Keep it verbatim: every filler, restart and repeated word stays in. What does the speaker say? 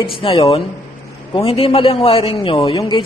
Gauge na yon, kung hindi mali ang wiring nyo, yung gauge